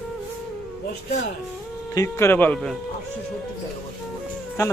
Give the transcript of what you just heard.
বস্তা ঠিক করে বলবেন। 870 টাকা বস্তা। কেন?